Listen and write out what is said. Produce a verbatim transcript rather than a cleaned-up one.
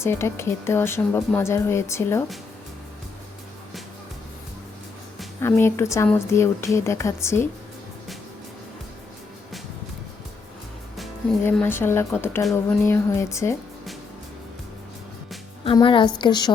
এটা খেতে অসম্ভব মজার হয়েছিল। আমি একটু চামচ দিয়ে উঠিয়ে দেখাচ্ছি যে মাশাআল্লাহ কতটা লোভনীয় হয়েছে। আমার আজকের।